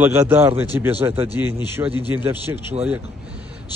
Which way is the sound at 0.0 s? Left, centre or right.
Centre.